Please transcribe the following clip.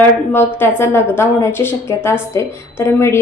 मग त्याचा लगदा होण्याची शक्यता असते. तर मीडियम.